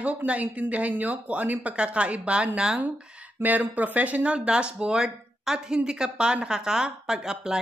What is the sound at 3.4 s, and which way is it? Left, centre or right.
A woman's voice, right.